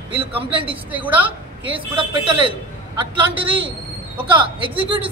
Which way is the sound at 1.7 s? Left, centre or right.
Centre.